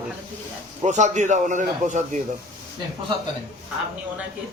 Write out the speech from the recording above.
প্রসাদ দিয়ে দাও ওনাদেরকে, প্রসাদ দিয়ে দাও। নেন, প্রসাদটা নেন। আপনি ওনাকে।